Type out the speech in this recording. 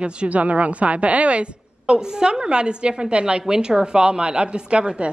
Because she was on the wrong side. But anyways, oh, summer mud is different than like winter or fall mud. I've discovered this.